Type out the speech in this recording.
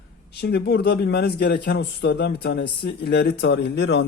Şimdi burada bilmeniz gereken hususlardan bir tanesi ileri tarihli randevu.